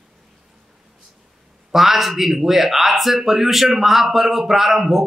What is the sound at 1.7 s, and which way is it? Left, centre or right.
Speech, centre.